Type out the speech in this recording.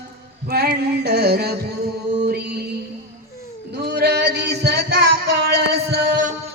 पंढरपुरी. दूर दिसता कळस.